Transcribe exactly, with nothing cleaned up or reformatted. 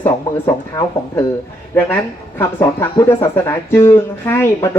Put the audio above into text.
สองมือสองเท้าของเธอ ดังนั้นคำสอนทางพุทธศาสนาจึงให้มนุษย์